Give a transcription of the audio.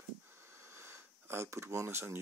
Output 1 is